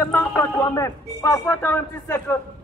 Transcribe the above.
Manques pas toi-même. Parfois, toi-même, tu sais que.